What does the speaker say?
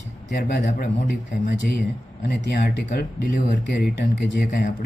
ત્યારબાદ આપણે મોડિફાઈમાં જઈએ અને ત્યાં આર્ટિકલ ડિલિવર કે રિટર્ન કે જે કાંઈ આપણે.